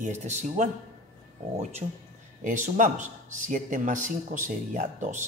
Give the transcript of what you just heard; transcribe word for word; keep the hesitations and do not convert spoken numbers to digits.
Y este es igual, ocho. Eh, sumamos, siete más cinco sería doce.